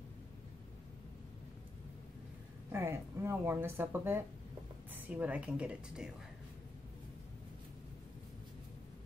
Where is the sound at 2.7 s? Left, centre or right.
Centre.